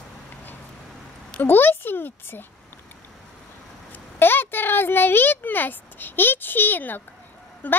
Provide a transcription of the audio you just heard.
Гусеницы – это разновидность личинок.